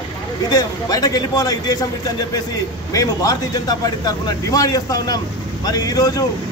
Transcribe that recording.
ఇదే బయటకు వెళ్ళిపోవాలి ఈ దేశం విడిచి అని చెప్పేసి మేము భారతీయ జనతా పార్టీ తరఫున డిమాండ్ చేస్తా ఉన్నాం. మరి ఈరోజు